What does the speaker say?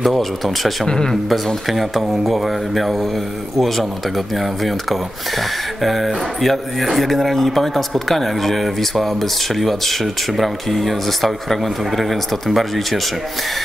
Dołożył tą trzecią, bez wątpienia tą głowę miał ułożoną tego dnia wyjątkowo. Tak. Ja generalnie nie pamiętam spotkania, gdzie Wisła by strzeliła trzy bramki ze stałych fragmentów gry, więc to tym bardziej cieszy.